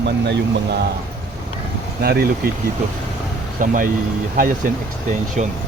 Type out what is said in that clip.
Man na yung mga na-relocate dito sa may Hyacinth Extension.